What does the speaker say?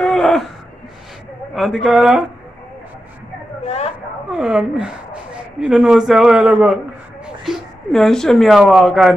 Carla. Auntie Carla? Yeah? You don't know seh a while ago, mi and Shemi a walk and